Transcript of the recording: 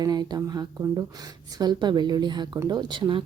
Item ಹಾಕ್ಕೊಂಡು, ಸ್ವಲ್ಪ ಬೆಳ್ಳುಳ್ಳಿ ಹಾಕ್ಕೊಂಡು ಚೆನ್ನಾಗಿ.